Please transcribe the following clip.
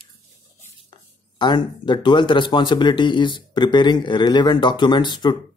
And the 12th responsibility is preparing relevant documents to